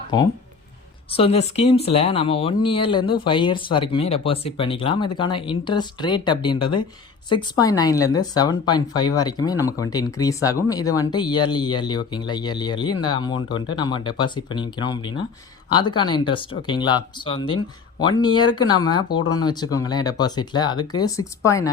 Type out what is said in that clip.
பார்ப்போம். ஸோ இந்த ஸ்கீம்ஸில் நம்ம 1 இயர்லேருந்து 5 இயர்ஸ் வரைக்குமே டெபாசிட் பண்ணிக்கலாம். இதுக்கான இன்ட்ரெஸ்ட் ரேட் அப்படின்றது 6.9லேருந்து 7.5 வரைக்குமே நமக்கு வந்துட்டு இன்க்ரீஸ் ஆகும். இது வந்துட்டு இயர்லி இயர்லி, ஓகேங்களா? இயர்லி இயர்லி இந்த அமௌண்ட் வந்துட்டு நம்ம டெபாசிட் பண்ணி வைக்கிறோம் அப்படின்னா அதுக்கான இன்ட்ரெஸ்ட், ஓகேங்களா? So then 1 இயருக்கு நம்ம போடுறோம்னு வச்சுக்கோங்களேன் டெபாசிட்டில், அதுக்கு 6.